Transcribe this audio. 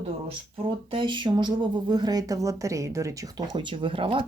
Подорож, про те, що, можливо, ви виграєте в лотерею. До речі, хто хоче вигравати.